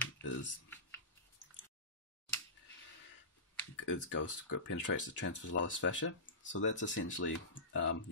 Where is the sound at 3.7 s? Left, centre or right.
Left.